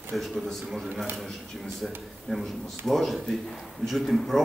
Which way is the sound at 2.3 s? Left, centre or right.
Centre.